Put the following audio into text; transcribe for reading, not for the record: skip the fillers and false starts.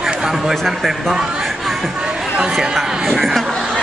ฟังเวอร์ชันเต็มต้องเสียตังค์นะครับ